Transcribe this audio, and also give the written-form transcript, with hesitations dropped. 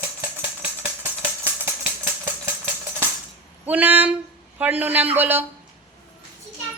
પૂનમ, ફળનું નામ બોલો.